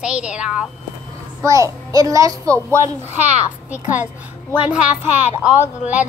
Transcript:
Ate it all. But it left for one half because one half had all the lettuce.